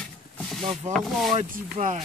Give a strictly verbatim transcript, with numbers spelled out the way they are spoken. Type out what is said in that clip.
Mavhu ako awatipa.